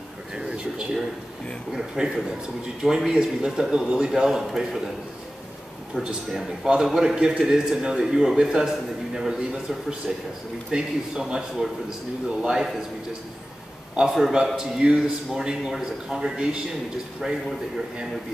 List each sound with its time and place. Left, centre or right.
0.4 s a sound: centre
1.7 s a man's voice: centre
6.0 s a man's voice: centre
13.9 s a man's voice: centre